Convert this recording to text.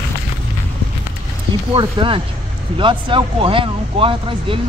Importante, o filhote saiu correndo, não corre atrás dele.